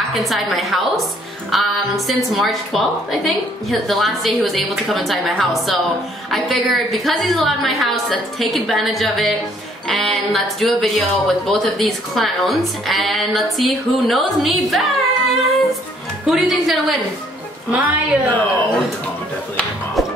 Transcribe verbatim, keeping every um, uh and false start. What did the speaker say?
Back inside my house um, since March twelfth, I think, the last day he was able to come inside my house. So I figured because he's allowed in my house, let's take advantage of it and let's do a video with both of these clowns and let's see who knows me best. Who do you think's gonna win? Maya. No, no, definitely your mom.